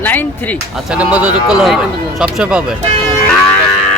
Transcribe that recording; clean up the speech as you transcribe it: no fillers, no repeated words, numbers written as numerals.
93। আচ্ছা, নম্বর যোগাযোগ করলে হবে, সবসময় পাবে।